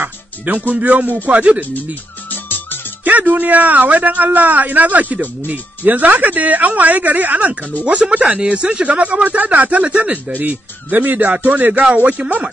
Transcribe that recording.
Idan kun biyo mu kwaji dalili. Ke duniya, wai dan Allah ina za ki da mu ne? Yanzu haka dai an waye gari a nan Kano wasu mutane sun shiga makabarta da talatanin dare gami da tone gawawwakin.